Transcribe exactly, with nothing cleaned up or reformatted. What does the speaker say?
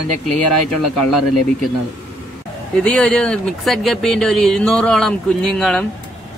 അതിന്റെ ക്ലിയർ ആയിട്ടുള്ള കളർ ലഭിക്കുന്നത്. ഇത് ഈ ഒരു മിക്സഡ് ഗപ്പീന്റെ ഒരു ഇരുന്നൂറോളം കുഞ്ഞുങ്ങളും.